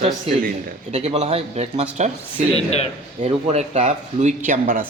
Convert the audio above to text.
Cylinder. এটাকে বলা হয় break master cylinder. এর উপর একটা ফ্লুইড চেম্বার আছে।